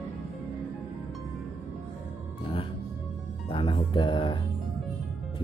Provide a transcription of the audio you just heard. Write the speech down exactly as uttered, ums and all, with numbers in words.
Nah, tanah udah.